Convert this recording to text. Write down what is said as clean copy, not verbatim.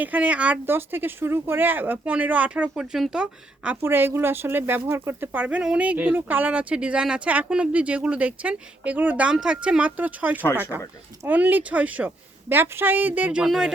এখানে 8-10 থেকে শুরু করে 15-18 পর্যন্ত আপুরা এগুলো আসলে ব্যবহার করতে পারবেন। অনেকগুলো কালার আছে, ডিজাইন আছে। এখন অবধি যেগুলো দেখছেন এগুলোর দাম থাকছে মাত্র 600 টাকা, অনলি 600। ব্যবসায়ীদের জন্য এটা।